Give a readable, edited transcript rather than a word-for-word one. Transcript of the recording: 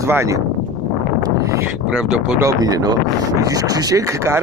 Wezwanie. Prawdopodobnie, no. Widzisz, Krzysiek?